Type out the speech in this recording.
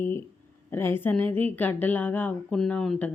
Rice అనేది గడ్డలాగా అవ్వకుండా ఉంటుంది.